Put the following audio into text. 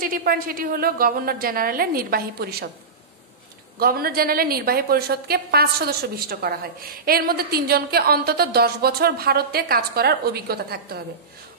যেটি পয়েন্ট সেটি হলো গভর্নর জেনারেলের নির্বাহী পরিষদ। গভর্নর জেনারেলের নির্বাহী পরিষদকে 5 সদস্য বিশিষ্ট করা হয়। এর মধ্যে 3 জনকে অন্তত 10 বছর ভারতে কাজ করার অভিজ্ঞতা থাকতে হবে।